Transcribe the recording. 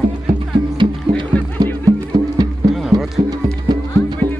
Ну, вот.